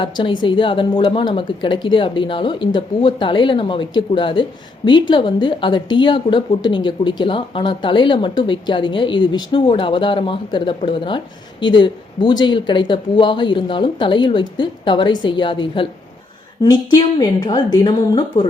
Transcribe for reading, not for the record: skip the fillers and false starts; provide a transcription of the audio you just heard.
அர்ச்சனை செய்து அதன் மூலமாக நமக்கு கிடைக்குது அப்படின்னாலும் இந்த பூவை தலையில் நம்ம வைக்கக்கூடாது. வீட்டில் வந்து அதை டீயாக கூட போட்டு நீங்கள் குடிக்கலாம். ஆனால் தலையில் மட்டும் வைக்காதீங்க. இது விஷ்ணுவோட அவதாரமாக கருதப்படுவதனால் இது பூஜையில் கிடைத்த பூவாக இருந்தாலும் தலையில் வைத்து தவறை செய்யாதீர்கள். நித்தியம் என்றால் தினமும்னு பொருள்.